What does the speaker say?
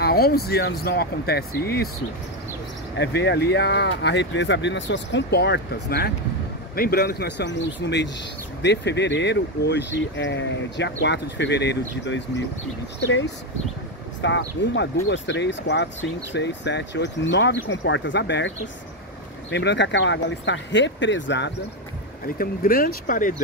Há 11 anos não acontece isso, é ver ali a represa abrindo as suas comportas, né? Lembrando que nós estamos no mês de fevereiro, hoje é dia 4 de fevereiro de 2023. Está 1, 2, 3, 4, 5, 6, 7, 8, 9 comportas abertas. Lembrando que aquela água ela está represada. Ali tem um grande paredão.